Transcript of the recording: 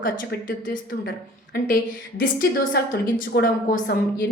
ఖర్చు పెట్టేస్తూ ఉంటారు. అంటే దిష్టి దోషాలు తొలగించుకోవడం కోసం.